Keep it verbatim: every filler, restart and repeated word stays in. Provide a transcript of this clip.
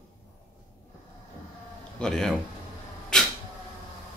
Bloody hell.